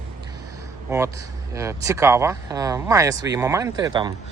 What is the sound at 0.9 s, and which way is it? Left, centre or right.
Speech, centre.